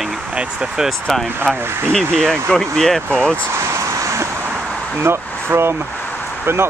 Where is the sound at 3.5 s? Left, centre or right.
Right.